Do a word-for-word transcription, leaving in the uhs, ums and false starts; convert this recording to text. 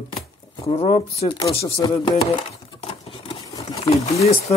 В коробці, то все всередині такий блістер.